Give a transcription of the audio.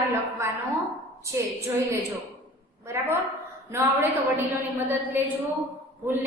લખવાનો છે, જોઈ લેજો, બરાબર? ન આવડે તો વડીલોની મદદ લેજો. ભૂલ.